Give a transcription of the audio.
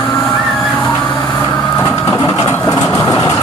(no speech)